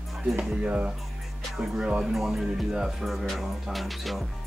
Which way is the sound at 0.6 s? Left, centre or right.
Right.